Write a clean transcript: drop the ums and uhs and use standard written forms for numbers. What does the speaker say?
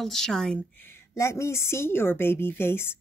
Shine. Let me see your baby face.